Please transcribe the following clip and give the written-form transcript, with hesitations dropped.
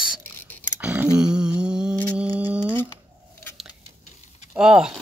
Oh.